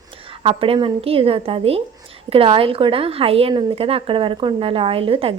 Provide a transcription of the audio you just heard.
అప్పుడే మనకి యూజ్ అవుతుంది. ఇక్కడ ఆయిల్ కూడా హై అని ఉంది కదా, అక్కడ వరకు ఉండాలి ఆయిల్.